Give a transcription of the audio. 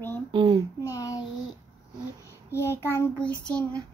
Ne ye kan busin.